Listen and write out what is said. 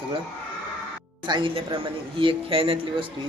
सगळं. सांगितल्याप्रमाणे ही एक खेळण्यातली वस्तू आहे.